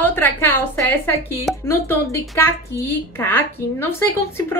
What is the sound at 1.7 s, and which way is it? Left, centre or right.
Speech, centre.